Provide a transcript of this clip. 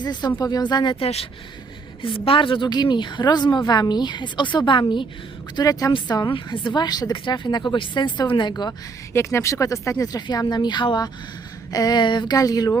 Są powiązane też z bardzo długimi rozmowami z osobami, które tam są, zwłaszcza gdy trafię na kogoś sensownego, jak na przykład ostatnio trafiłam na Michała w Galilu.